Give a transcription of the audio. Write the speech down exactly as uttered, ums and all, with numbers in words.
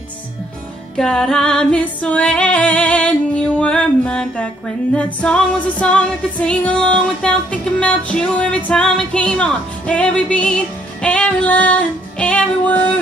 God, I miss when you were mine, back when that song was a song I could sing along without thinking about you every time it came on. Every beat, every line, every word.